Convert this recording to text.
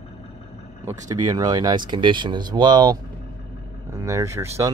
Looks to be in really nice condition as well. And there's your sun.